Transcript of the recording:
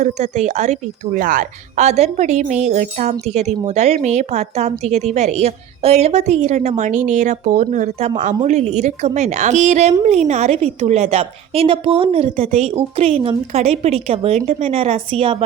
நிறுத்தத்தை அறிவித்துள்ளார். அதன்படி மே 8ஆம் தேதி முதல் மே 10ஆம் தேதி வரை 72 மணி நேர போர் நிறுத்தம் அமுலில் இருக்கும் என கிரெம்ளின் அறிவித்துள்ளது. இந்த போர் நிறுத்தத்தை உக்ரைனும் கடைபிடிக்க வேண்டும் என ரஷ்யா